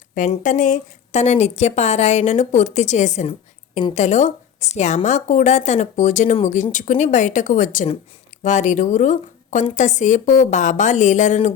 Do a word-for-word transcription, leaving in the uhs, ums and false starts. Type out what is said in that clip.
వెంటనే తన నిత్యపారాయణను పూర్తి చేసెను. ఇంతలో శ్యామ కూడా తన పూజను ముగించుకుని బయటకు వచ్చెను. వారిరువురు కొంతసేపు బాబా లీలలను.